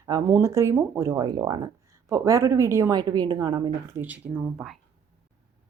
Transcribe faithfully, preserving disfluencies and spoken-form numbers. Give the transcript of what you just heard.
മൂന്ന് ക്രീമും ഒരു ഓയിലുമാണ്. അപ്പോൾ വേറൊരു വീഡിയോയുമായിട്ട് വീണ്ടും കാണാമെന്ന് പ്രതീക്ഷിക്കുന്നു. ബൈ.